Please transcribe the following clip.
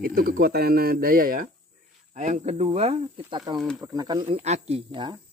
Itu kekuatan daya ya. Nah, yang kedua kita akan memperkenalkan ini aki ya.